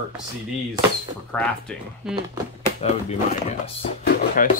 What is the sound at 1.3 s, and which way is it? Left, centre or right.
Speech, centre.